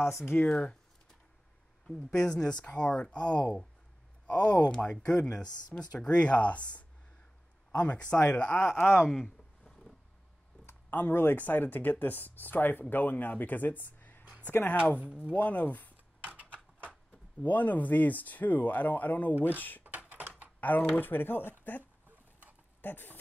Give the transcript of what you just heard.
Gear business card. Oh my goodness, Mr. Grijas. I'm excited. I'm really excited to get this Strife going now because it's gonna have one of these two. I don't know which way to go. Like that.